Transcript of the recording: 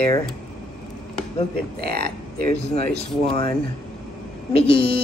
There. Look at that. There's a nice one. Miggy.